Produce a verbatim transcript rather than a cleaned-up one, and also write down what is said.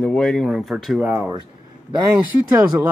The waiting room for two hours. Dang, she tells it like.